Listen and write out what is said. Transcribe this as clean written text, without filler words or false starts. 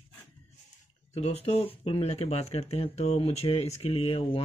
तो दोस्तों कुल मिला के बात करते हैं तो मुझे इसके लिए।